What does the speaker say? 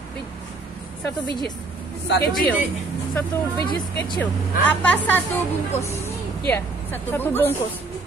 Satu biji. Satu kecil. Biji. Satu biji kecil. Apa satu bungkus? Ya, satu bungkus.